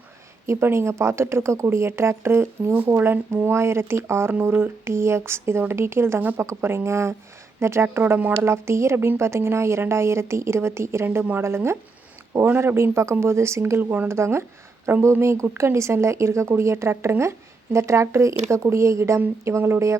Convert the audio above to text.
இப்போ நீங்கள் பார்த்துட்ருக்கக்கூடிய tractor new Holland 3600 TX. இதோட டீட்டெயில் தாங்க பார்க்க போகிறீங்க. இந்த டிராக்டரோட model of the year அப்படின்னு பார்த்தீங்கன்னா 2022 மாடலுங்க. ஓனர் அப்படின்னு பார்க்கும்போது சிங்கிள் ஓனர் தாங்க. ரொம்பவுமே குட் கண்டிஷனில் இருக்கக்கூடிய டிராக்டருங்க. இந்த டிராக்டர் இருக்கக்கூடிய இடம், இவங்களுடைய